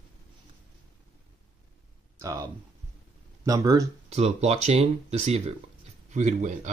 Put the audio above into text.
number to the blockchain to see if we could win.